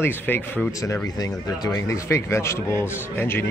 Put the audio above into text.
These fake fruits and everything that they're doing, these fake vegetables, engineered.